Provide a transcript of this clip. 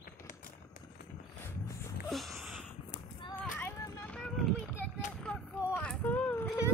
I remember when we did this before.